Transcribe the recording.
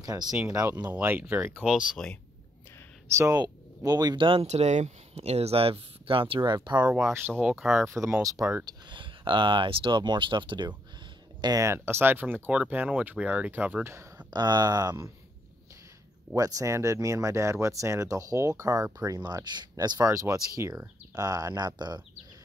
Kind of seeing it out in the light very closely. So what we've done today is I've gone through, I've power washed the whole car for the most part. I still have more stuff to do. And aside from the quarter panel, which we already covered, wet sanded, me and my dad wet sanded the whole car pretty much, as far as what's here. Not the